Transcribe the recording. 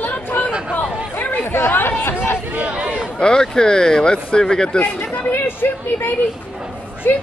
Little totem pole. Here we go. Okay, let's see if we get this. Okay, look over here. Shoot me, baby. Shoot.